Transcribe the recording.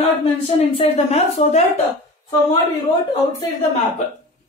Not mentioned inside the map, so that somewhat we wrote outside the map.